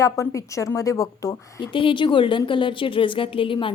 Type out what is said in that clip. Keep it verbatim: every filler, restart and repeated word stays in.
आपण पिक्चर मध्ये बघतो. इथे हे जी गोल्डन कलर चे ड्रेस घातलेली.